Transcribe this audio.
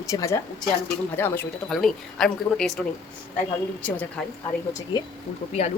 উচ্ছে ভাজা, উচ্ছে আলু বেগুন ভাজা। আমার শরীরটা তো ভালো নেই আর মুখে কোনো টেস্টও নেই, তাই ভাবলাম উচ্ছে ভাজা খাই। আর এই হচ্ছে গিয়ে ফুলকপি আলু।